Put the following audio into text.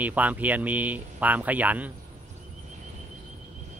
มีความเพียรมีความขยัน